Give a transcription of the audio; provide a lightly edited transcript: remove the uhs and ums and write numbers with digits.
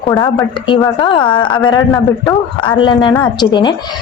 ಕೂಡ. ಬಟ್ ಇವಾಗ ಅವೆರಡನ್ನ ಬಿಟ್ಟು ಹರಳೆಣ್ಣೆನ ಹಚ್ಚಿದ್ದೀನಿ.